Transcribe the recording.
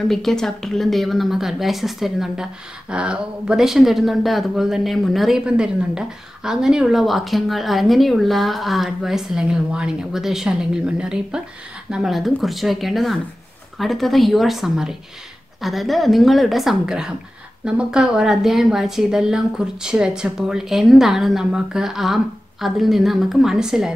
മിക്ക ചാപ്റ്ററിലും ദൈവം നമുക്ക് അഡ്വൈസസ് തരുന്നുണ്ട്, ഉപദേശം തരുന്നുണ്ട്, അതുപോലെ തന്നെ മുന്നറിയിപ്പും തരുന്നുണ്ട്. അങ്ങനെയുള്ള വാക്യങ്ങൾ, അങ്ങനെയുള്ള അഡ്വൈസ് അല്ലെങ്കിൽ വാണിംഗ്, ഉപദേശം അല്ലെങ്കിൽ മുന്നറിയിപ്പ് നമ്മളതും കുറിച്ച് വയ്ക്കേണ്ടതാണ്. അടുത്തത് your summary, അതായത് നിങ്ങളുടെ സംഗ്രഹം. നമുക്ക് ഒരധ്യായം വായിച്ച് ഇതെല്ലാം കുറിച്ച് വെച്ചപ്പോൾ എന്താണ് നമുക്ക് അതിൽ നിന്ന് നമുക്ക് മനസ്സിലായത്?